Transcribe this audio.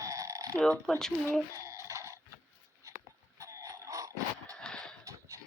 Yok, açılmıyor.